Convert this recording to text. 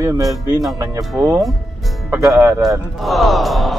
Kuya Melvin ang kanya pong pag-aaral.